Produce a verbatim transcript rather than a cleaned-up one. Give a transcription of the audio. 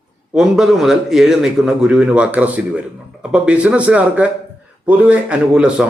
ഒൻപത് മുതൽ ഏഴ് നിൽക്കുന്ന ഗുരുവിന് വക്രസ്ഥിതി വരുന്നുണ്ട്. അപ്പോൾ ബിസിനസ്സുകാർക്ക് പൊതുവെ അനുകൂല സമയം.